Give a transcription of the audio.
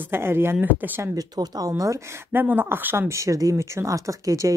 Əriyən möhtəşəm bir tort alınır. Mən bunu axşam bişirdiyim üçün artıq gecə.